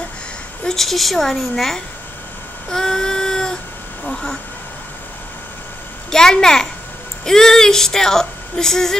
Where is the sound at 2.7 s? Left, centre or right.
Centre.